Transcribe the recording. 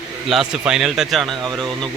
Last final ടച്ചാണ്. അവർ ഒന്നും.